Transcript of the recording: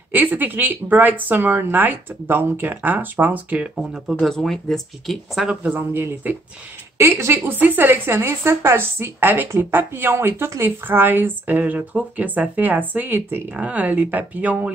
Et c'est écrit Bright Summer Night, donc hein, je pense qu'on n'a pas besoin d'expliquer, ça représente bien l'été. Et j'ai aussi sélectionné cette page-ci avec les papillons et toutes les fraises. Je trouve que ça fait assez été, hein, les papillons,